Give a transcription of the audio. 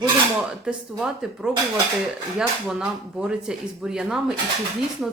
Будемо тестувати, пробувати, як вона бореться із бур'янами і чи дійсно.